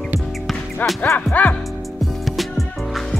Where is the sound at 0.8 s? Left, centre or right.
Left.